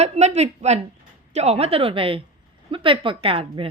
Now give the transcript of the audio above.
มันไป อัน จะออกมาแตะโดนไป มันไปประกาศแหม